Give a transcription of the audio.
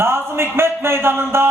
Nazım Hikmet Meydanı'nda.